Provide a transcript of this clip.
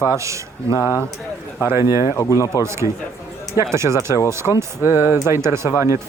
Twarz na arenie ogólnopolskiej. Jak to się zaczęło? Skąd zainteresowanie?